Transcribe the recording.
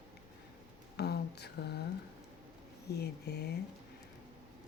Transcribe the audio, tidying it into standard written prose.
6, 7.